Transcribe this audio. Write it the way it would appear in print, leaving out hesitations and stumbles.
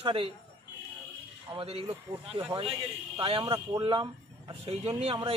আমাদের এগুলো করতে হয়, তাই আমরা করলাম। আর সেই জন্যই আমরা।